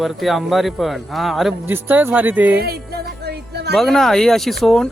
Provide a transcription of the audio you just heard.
वरती अंबारी पण. हा, अरे दिसतंयच भारी ते. बघ ना, ही अशी सोंड.